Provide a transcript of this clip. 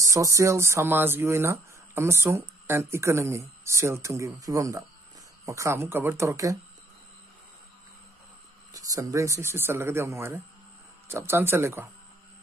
Social, ꯁꯃꯥꯖꯒꯤ ꯑꯣꯏꯅ ꯑꯃꯁꯨꯡ ꯑꯦꯟ ꯏꯀꯣꯅꯣꯃꯤ, ꯁꯦꯜ ꯊꯨꯝꯒꯤ ꯐꯤꯕꯝꯗ। ꯃꯈꯥ ꯑꯃꯨꯛ ꯀꯚꯔ ꯇꯧꯔꯛꯀꯦ। ꯆꯟꯕ꯭ꯔꯥ ꯌꯦꯡꯁꯤ। ꯁꯤ ꯆꯜꯂꯒꯗꯤ ꯌꯥꯝ ꯅꯨꯡꯉꯥꯏꯔꯦ। ꯆꯞ ꯆꯥꯅ ꯆꯜꯂꯦꯀꯣ।